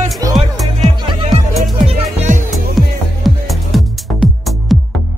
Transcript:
100 रुपए में बढ़िया कलर, बढ़िया डिजाइन।